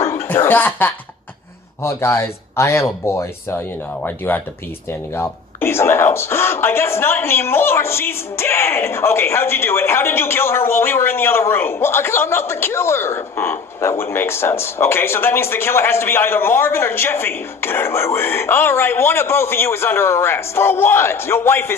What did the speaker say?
Rude. Well, guys, I am a boy, so, you know, I do have to pee standing up. Ladies in the house. I guess not anymore. She's dead. Okay, how'd you do it? How did you kill her while we were in the other room? Well, because I'm not the killer. That would make sense. Okay, so that means the killer has to be either Marvin or Jeffy. Get out of my way. All right, one of both of you is under arrest. For what? Your wife is